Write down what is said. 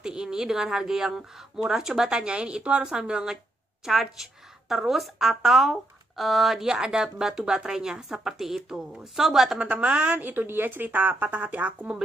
Ini dengan harga yang murah. Coba tanyain itu harus sambil nge-charge terus atau dia ada batu baterainya seperti itu. So buat teman-teman, itu dia cerita patah hati aku membeli.